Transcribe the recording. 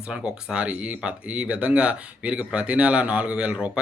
సంవత్సరానికి ఒకసారి ఈ విధంగా వీరికి ప్రతి నెల 4,000 రూపాయలు.